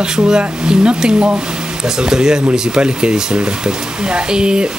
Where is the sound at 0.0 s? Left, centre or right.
Centre.